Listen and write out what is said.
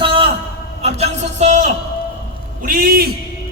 앞장서서 우리.